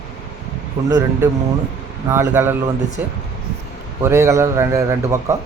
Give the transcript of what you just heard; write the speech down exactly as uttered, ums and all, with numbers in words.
ஒன்று, ரெண்டு, மூணு, நாலு கலரில் வந்துச்சு. ஒரே கலர் ரெண்டு ரெண்டு பக்கம்.